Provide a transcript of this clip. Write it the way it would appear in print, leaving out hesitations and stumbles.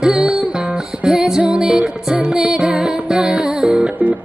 예전에 같은 내가 아냐.